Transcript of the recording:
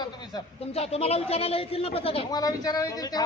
तुम्ही सर. तुम्हाला विचारायला येतील ना पत्रकार. तुम्हाला विचारायला येतील.